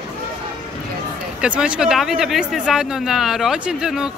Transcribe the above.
Kad smo već kod Davida, bili ste zajedno na rođendanu.